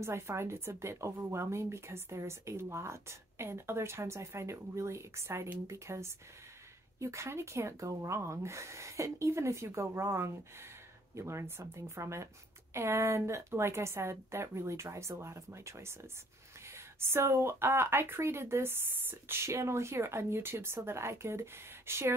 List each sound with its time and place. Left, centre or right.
0.0 s speech: right